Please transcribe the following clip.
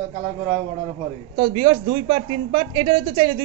Colour করা হয় অর্ডারের পরে। তো ভিউয়ার্স, দুই পার্ট তিন পার্ট, এটারও তো চাইলে দুই।